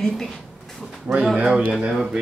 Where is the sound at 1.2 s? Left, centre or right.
Centre.